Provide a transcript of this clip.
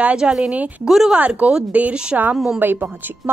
जायजा लेने गुरुवार को देर शाम मुंबई पहुंची।